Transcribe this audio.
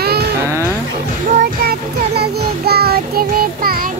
हाँ? बहुत अच्छा लगेगा होते में पानी।